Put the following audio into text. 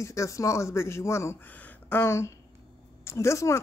As small, as big as you want them. This one